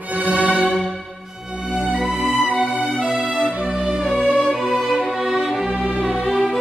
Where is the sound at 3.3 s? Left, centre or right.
Right.